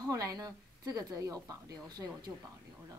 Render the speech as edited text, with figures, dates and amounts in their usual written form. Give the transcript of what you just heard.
后来呢，这个则有保留，所以我就保留了。